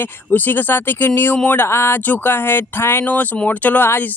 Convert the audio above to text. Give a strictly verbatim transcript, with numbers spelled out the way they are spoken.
उसी के साथ एक न्यू मोड आ चुका है, थानोस मोड। चलो आज।